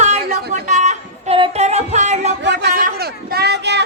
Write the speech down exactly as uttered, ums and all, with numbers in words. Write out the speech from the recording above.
फाडलं पोटाळा, टर टर फाडलं पोटाळा, तळ गेला.